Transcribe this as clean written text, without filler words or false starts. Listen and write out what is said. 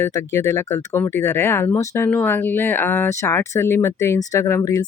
ತೆಗಿಯೋದೆಲ್ಲ ಕಲ್ತ್ಕೊಂಡ್ಬಿಟ್ಟಿದ್ದಾರೆ. Almost ನಾನು ಆಗಲೇ ಆ ಶಾರ್ಟ್ಸಲ್ಲಿ ಮತ್ತು ಇನ್ಸ್ಟಾಗ್ರಾಮ್ ರೀಲ್ಸ್.